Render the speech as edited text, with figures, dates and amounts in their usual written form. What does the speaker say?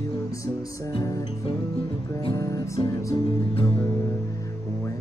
You look so sad in photographs. I have so many lover. When.